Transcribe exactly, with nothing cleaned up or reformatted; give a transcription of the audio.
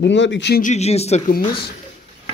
Bunlar ikinci cins takımımız.